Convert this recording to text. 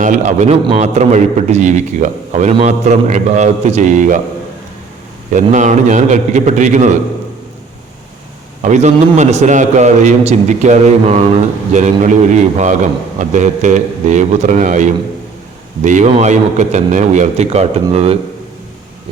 അവന് മാത്രം വഴിപ്പെട്ട് ജീവിക്കുക, അവന് മാത്രം ഇബാദത്ത് ചെയ്യുക എന്നാണ് ഞാൻ കൽപ്പിക്കപ്പെട്ടിരിക്കുന്നത്. അപ്പോൾ ഇതൊന്നും മനസ്സിലാക്കാതെയും ചിന്തിക്കാതെയുമാണ് ജനങ്ങളിൽ ഒരു വിഭാഗം അദ്ദേഹത്തെ ദൈവപുത്രനായും ദൈവമായുമൊക്കെ തന്നെ ഉയർത്തിക്കാട്ടുന്നത്.